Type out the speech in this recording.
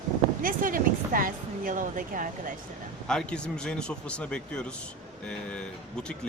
Ne söylemek istersin Yalova'daki arkadaşlara? Herkesin Müzeyyen'in sofrasına bekliyoruz. Butik.